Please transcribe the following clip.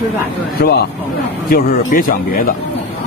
是吧？就是别想别的。